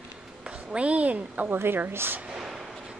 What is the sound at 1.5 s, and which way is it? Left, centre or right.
Speech, right.